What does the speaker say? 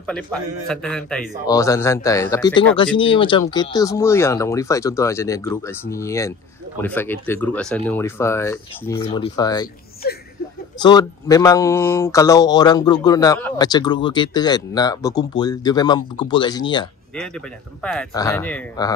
Lepak santai-santai je. Oh, santai-santai. Tapi tengok kat sini macam kereta semua yang dah modified. Contoh macam ni group kat sini kan. Modified kereta, group kat sana modified, sini modified. So memang kalau orang group-group nak macam group-group kereta kan, nak berkumpul, dia memang berkumpul kat sini lah. Dia ada banyak tempat sebenarnya.